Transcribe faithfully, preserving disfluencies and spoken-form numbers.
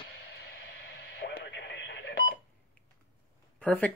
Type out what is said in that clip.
Weather conditions. Perfect.